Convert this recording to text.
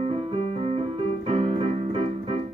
(no speech)